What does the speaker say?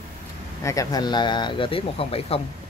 Card hình là GTX 1070.